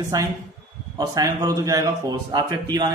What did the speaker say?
Sign और sign करो तो क्या आएगा कॉस। आप चाहे T1।